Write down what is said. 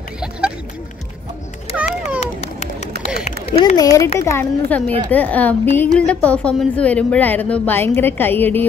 ഇത് നേരിട്ട് കാണുന്ന സമയത്ത് ബീഗിളിന്റെ പെർഫോമൻസ് വരുമ്പോഴായിരുന്നു ഭയങ്കര കയ്യടി.